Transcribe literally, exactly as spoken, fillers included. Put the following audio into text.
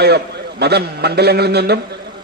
മതമണ്ഡലങ്ങളിൽ നിന്നും.